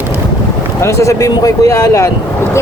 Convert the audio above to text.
Ano sasabihin mo kay Kuya Alan?